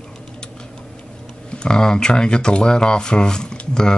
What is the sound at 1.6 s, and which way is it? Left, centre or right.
Speech, centre.